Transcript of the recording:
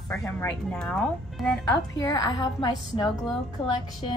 For him right now. And then up here I have my snow globe collection.